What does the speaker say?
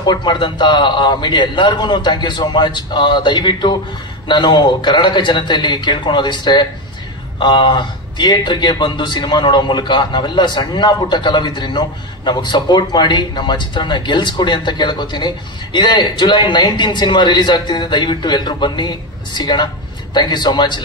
Support ಮಾಡಿದಂತ media ಎಲ್ಲರಿಗೂ thank you so much. ದಯವಿಟ್ಟು ನಾನು ಕರ್ನಾಟಕ ಜನತೆಯಲ್ಲಿ ಕೇಳ್ಕೊಳೋದಿಷ್ಟೇ, ಥಿಯೇಟರ್ಗೆ ಬಂದು ಸಿನಿಮಾ ನೋಡೋ ಮೂಲಕ ನಾವೆಲ್ಲ ಸಣ್ಣ ಪುಟ್ಟ ಕಲಾವಿದ್ರಿನ್ನು ನಮಗ್ ಸಪೋರ್ಟ್ ಮಾಡಿ ನಮ್ಮ ಚಿತ್ರನ ಗೆಲ್ಸ್ಕೊಡಿ ಅಂತ ಕೇಳ್ಕೊತೀನಿ. ಇದೇ July 19 cinema release ಆಗ್ತಿದೆ, ದಯವಿಟ್ಟು ಎಲ್ಲರೂ ಬನ್ನಿ, ಸಿಗೋಣ. Thank you so much.